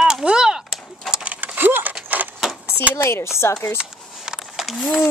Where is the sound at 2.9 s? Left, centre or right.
Left.